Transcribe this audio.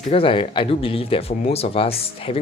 Because I do believe that for most of us, having